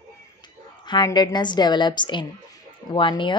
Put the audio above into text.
Handedness develops in 1 year,